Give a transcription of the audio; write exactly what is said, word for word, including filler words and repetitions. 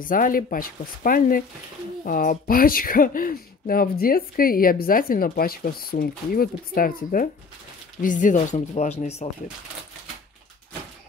Зале, пачка в спальне, пачка в детской и обязательно пачка в сумке. И вот представьте, да, везде должны быть влажные салфетки.